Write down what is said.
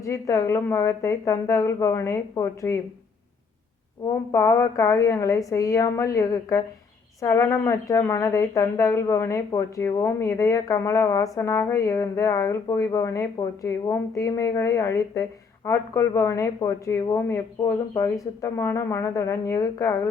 பூஜித்தருளும் வரத்தை தந்தருள்பவனே போற்றி. ஓம் பாவ காரியங்களை செய்யாமல் இருக்க சலனமற்ற மனதை தந்தருள்பவனே போற்றி. ஓம் இதய கமல வாசனாக இருந்து அருள் புரிபவனே போற்றி. ஓம் தீமைகளை அழித்து ஆட்கொள்பவனே போற்றி. ஓம் எப்போதும் பரிசுத்தமான மனதுடன் இருக்க அருள்.